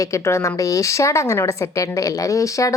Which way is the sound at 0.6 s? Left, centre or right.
Left.